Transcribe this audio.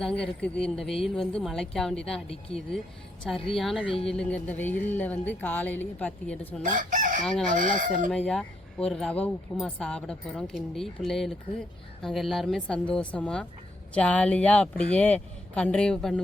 தாங்க இருக்குது. இந்த வெயில் வந்து மழைக்காண்டி தான் அடிக்குது. சரியான வெயிலுங்க. இந்த வெயிலில் வந்து காலையிலேயே பார்த்தீங்கன்னு சொன்னால் நாங்கள் நல்லா செம்மையாக ஒரு ரவை உப்புமா சாப்பிட போகிறோம். கிண்டி பிள்ளைகளுக்கு நாங்கள் எல்லாருமே சந்தோஷமாக ஜாலியாக அப்படியே கன்ட்ரிவ் பண்ணு.